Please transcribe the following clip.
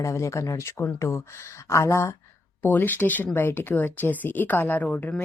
నడవలేక నడుచుకుంటూ అలా పోలీస్ స్టేషన్ బయటికి వచ్చేసి ఇక అలా రోడ్డు.